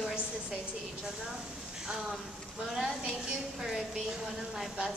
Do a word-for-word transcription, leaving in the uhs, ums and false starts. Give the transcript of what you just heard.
Words to say to each of them. Um, Mona, thank you for being one of my best.